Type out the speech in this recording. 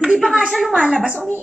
Hindi pa nga siya lumalabas.